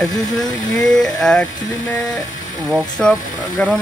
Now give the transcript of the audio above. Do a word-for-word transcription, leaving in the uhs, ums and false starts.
ये एक्चुअली में वर्कशॉप अगर हम।